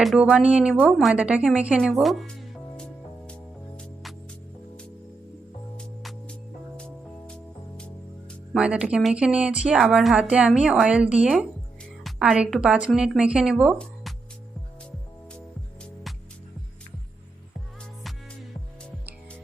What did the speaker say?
Do বানিয়ে নিব, ময়দাটাকে মেখে নেব। ময়দাটাকে মেখে নিয়েছি। আবার হাতে আমি অয়েল দিয়ে আর একটু 5 মিনিট মেখে নেব।